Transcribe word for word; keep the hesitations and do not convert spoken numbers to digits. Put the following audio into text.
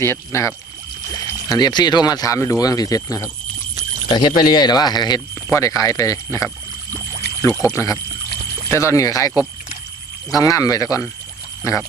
เฮ็ดนะครับ อัน FC โทรมาถามดูกันสิเฮ็ดนะครับ แต่เฮ็ดไปเรื่อยแต่ว่าเฮ็ดพอได้ขายไปนะครับ ลูกกบนะครับ แต่ตอนนี้ก็ขายกบ งามๆไปแต่ก่อน นะครับ